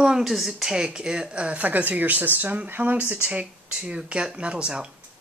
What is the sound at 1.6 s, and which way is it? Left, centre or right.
Speech, right.